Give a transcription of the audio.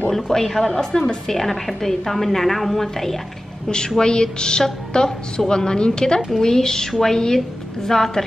بقول لكم اي هبل أصلا، بس أنا بحب طعم النعناع عموما في اي اكل. وشوية شطه صغننين كده، وشوية زعتر.